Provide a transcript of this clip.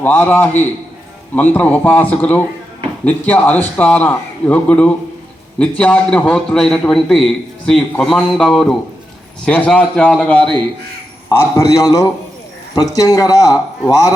వారాహి మంత్ర ఉపాసకులు, నిత్య అనుష్ఠాన యోగుడు, నిత్యాగ్నిహోత్రుడైనటువంటి శ్రీ కొమండూరు శేషాచార్య గారి ఆధ్వర్యంలో ప్రత్యంగిర.